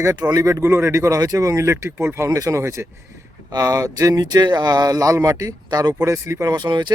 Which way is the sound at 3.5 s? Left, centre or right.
Right.